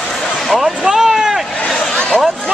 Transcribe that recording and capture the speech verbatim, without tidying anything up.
Arms wide! Arms wide!